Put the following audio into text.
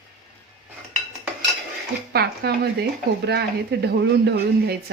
पाकामध्ये खोबरं आहे ते ढवळून ढवळून घ्यायचं.